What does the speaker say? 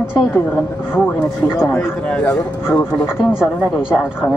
Twee deuren voor in het vliegtuig. Vloerverlichting zal u naar deze uitgangen.